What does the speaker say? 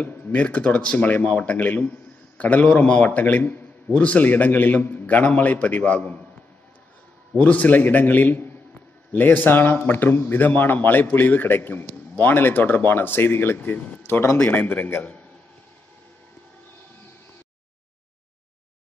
மேற்கு தொடர்ச்சி மலை மாவட்டங்களிலும் கடலோர மாவட்டங்களின் ஒரு சில இடங்களிலும் கனமழை பதிவாகும். ஒரு சில இடங்களில் லேசான மற்றும் மிதமான மழைப்பொழிவு கிடைக்கும். வானிலை தொடர்பான செய்திகளுக்கு தொடர்ந்து இணைந்திருங்கள்.